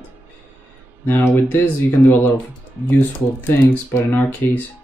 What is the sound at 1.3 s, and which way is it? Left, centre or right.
Speech, left.